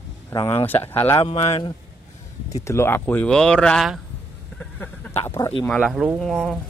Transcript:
Ora ngajak salaman. Didelok aku ora. Tak proki malah lunga.